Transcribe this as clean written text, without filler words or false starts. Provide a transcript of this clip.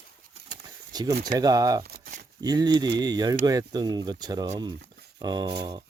지금 제가 일일이 열거했던 것처럼.